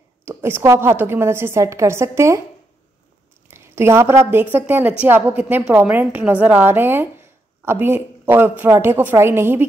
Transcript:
तो इसको आप हाथों की मदद से सेट कर सकते हैं। तो यहाँ पर आप देख सकते हैं लच्छे आपको कितने प्रोमिनेंट नज़र आ रहे हैं। अभी और पराठे को फ्राई नहीं भी।